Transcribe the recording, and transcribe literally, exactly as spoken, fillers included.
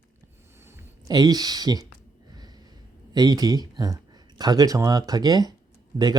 AC, AD 어, 각을 정확하게 네.